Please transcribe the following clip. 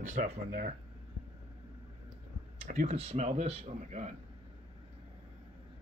Stuff in there. If you could smell this, oh my God.